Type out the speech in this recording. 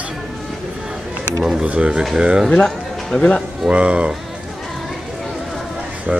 Mumblers over here. Nabila, Nabila. Wow. So